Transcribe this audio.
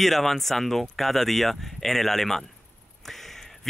Ir avanzando cada día en el alemán.